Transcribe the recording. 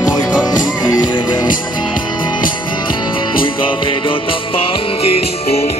Poika ei tiedä, kuinka vedota pankin.